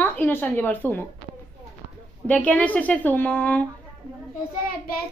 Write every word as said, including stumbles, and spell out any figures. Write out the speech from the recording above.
Y nos han llevado el zumo. ¿De quién es ese zumo? Ese.